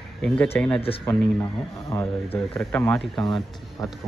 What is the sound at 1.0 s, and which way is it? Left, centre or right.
Speech, centre.